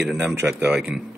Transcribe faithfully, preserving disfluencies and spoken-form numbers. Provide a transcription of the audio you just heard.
Get a nunchuck though, I can.